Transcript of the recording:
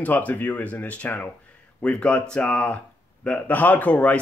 Types of viewers in this channel. We've got the hardcore